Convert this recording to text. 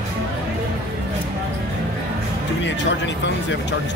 Do we need to charge any phones? They have a charging